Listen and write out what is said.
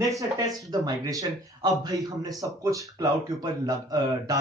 Next है test the migration. अब भाई हमने सब कुछ क्लाउड के ऊपर डाल